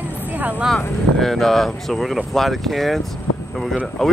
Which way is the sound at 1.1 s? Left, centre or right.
Centre.